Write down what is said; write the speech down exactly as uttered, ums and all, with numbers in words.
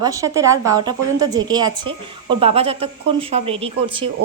বাবার সাথে রাত বারোটা পর্যন্ত জেগে আছে। ওর বাবা যতক্ষণ সব রেডি করছে।